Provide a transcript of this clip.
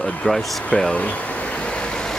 A dry spell.